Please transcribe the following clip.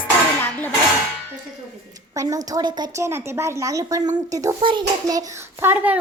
भारी लागलं बरं का. तसेच होते ते. पण मग थोडे कच्चे ना, ते भारी लागले. पण मग ते दुपारी घेतले, थोडा वेळ.